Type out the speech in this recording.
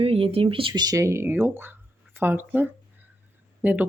Yediğim hiçbir şey yok farklı. Ne